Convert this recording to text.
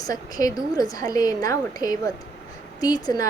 सख्खे दूर झाले नाव ठेवत. तीच ना.